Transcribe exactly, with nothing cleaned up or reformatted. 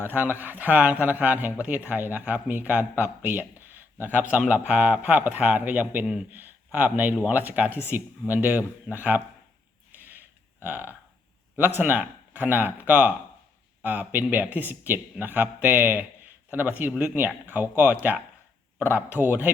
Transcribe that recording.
ทางทางธนาคารแห่งประเทศไทยนะครับ มีการปรับเปลี่ยนนะครับสำหรับภาภาพประธานก็ยังเป็นภาพในหลวงรัชกาลที่ สิบ เหมือนเดิมนะครับ ลักษณะขนาดก็ เป็นแบบที่ สิบเจ็ด นะครับ แต่ธนบัตรที่ระลึกเนี่ยเขาก็จะ ปรับโทนให้